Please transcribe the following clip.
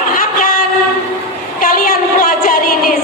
Akan kalian pelajari di